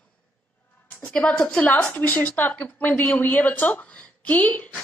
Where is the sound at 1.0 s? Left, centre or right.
Centre.